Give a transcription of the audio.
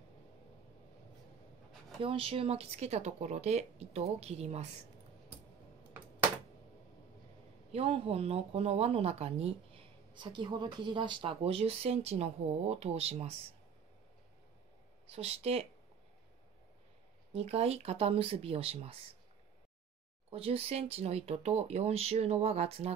4周巻きつけたところで糸を切ります。4本のこの輪の中に先ほど切り出した50センチの方を通します。そして2回固結びをします。50センチの糸と4周の輪がつな